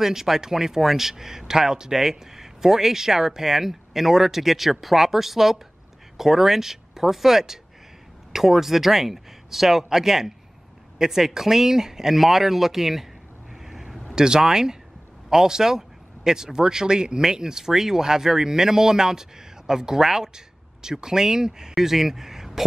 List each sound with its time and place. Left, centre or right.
0.0 s speech: centre
13.5 s vehicle: centre
14.1 s speech: centre